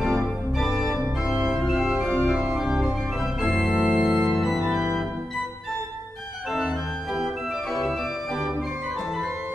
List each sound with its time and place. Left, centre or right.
0.0 s organ: centre